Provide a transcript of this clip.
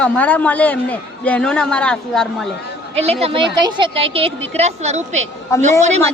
અમારા મળે, એમને બહેનોને અમારા આશીર્વાદ મળે. એટલે તમે કહી શકાય કે એક દીકરા સ્વરૂપે અમને લોકોને.